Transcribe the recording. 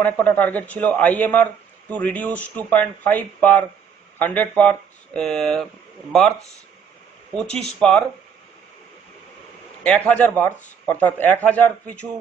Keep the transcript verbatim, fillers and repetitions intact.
অনেক কটা টার্গেট ছিল। I M R to reduce two point five per hundred per births, পঁচিশ পার এক হাজার বার্থস, অর্থাৎ এক হাজার পিছু।